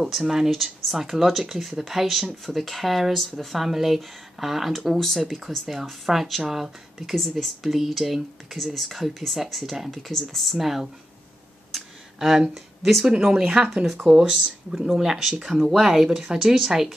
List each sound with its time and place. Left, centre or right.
0.2 s speech: centre
0.5 s speech: centre
4.9 s speech: centre
5.2 s speech: centre
7.2 s speech: centre
11.7 s a sound: centre
13.0 s speech: right
14.0 s speech: centre